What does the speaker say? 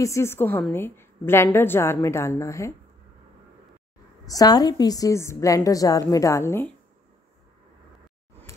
Pieces को हमने blender jar में डालना है। सारे pieces blender jar में डाल लें।